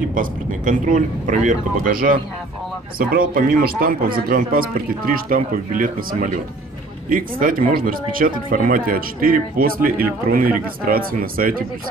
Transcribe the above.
Паспортный контроль, проверка багажа. Собрал помимо штампов в загранпаспорте 3 штампа в билет на самолет. Их, кстати, можно распечатать в формате А4 после электронной регистрации на сайте.